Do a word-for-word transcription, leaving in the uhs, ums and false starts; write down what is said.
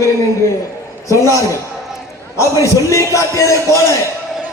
என்று சொன்னார்கள். அப்படி சொல்லி காட்டியதை போல.